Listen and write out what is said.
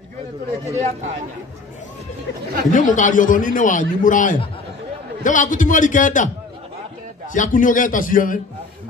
Inyuĩ mũkaria ũthoni-inĩ wanyu mũraya. Ithe waku ti mweri 9 ciaku nĩ ũgeta ciothe.